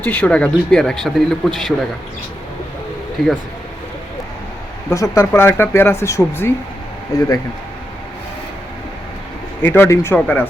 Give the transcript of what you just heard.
2500 টাকা, দুই পেয়ার একসাথে নিলে 2500 টাকা, ঠিক আছে দর্শক। তারপর আরেকটা পেয়ার আছে সবজি, এই যে দেখেন, এটাও ডিম সহকারে আছে।